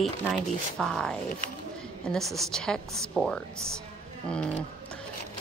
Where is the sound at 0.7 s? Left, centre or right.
Centre.